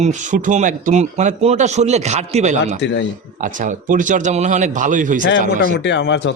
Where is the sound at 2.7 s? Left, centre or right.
Left.